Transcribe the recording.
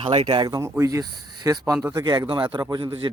ঢালাইটা একদম ওই যে শেষ প্রান্ত থেকে একদম এতটা পর্যন্ত যে।